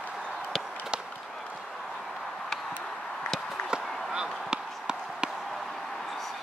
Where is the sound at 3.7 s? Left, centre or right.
Right.